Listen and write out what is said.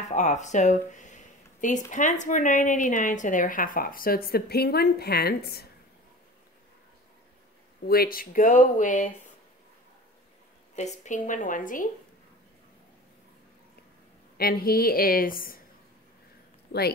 Off. So these pants were $9.99, so they were half off. So it's the penguin pants, which go with this penguin onesie. And he is like